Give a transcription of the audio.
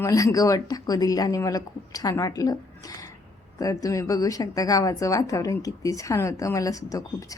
मला गवत टाकू दिलं आणि मला खूप छान वाटलं. तर तुम्ही बघू शकता गावाचं वातावरण किती छान होतं. मला सुद्धा खूप छान.